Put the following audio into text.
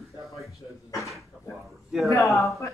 That bike sheds in a couple hours. Yeah. No, but.